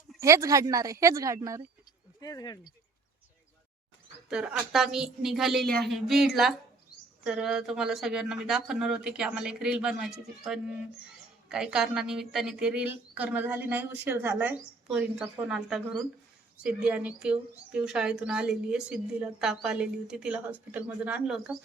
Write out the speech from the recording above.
हेच घडणार आहे, हेच घडणार आहे. तेच घडलं. तर आता मी निघालेले आहे बीडला. तर तुम्हाला सगळ्यांना मी दाखवणार होते की आम्हाला एक रील बनवायची होती, पण काही कारणानिमित्ताने ते रील करणं झाली नाही, उशीर झालाय. पोरींचा फोन आलता घरून, सिद्धी आणि पिऊ. पिऊ शाळेतून आलेली आहे. सिद्धीला ताप आलेली होती, तिला हॉस्पिटलमधून आणलं होतं.